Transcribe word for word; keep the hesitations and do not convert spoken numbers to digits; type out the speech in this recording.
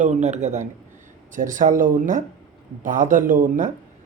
ఉన్నారు కదా అని. చెరసాల్లో ఉన్న, బాధల్లో ఉన్న.